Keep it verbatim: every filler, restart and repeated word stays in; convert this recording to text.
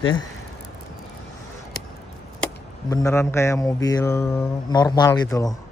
Ya. Beneran kayak mobil normal gitu loh.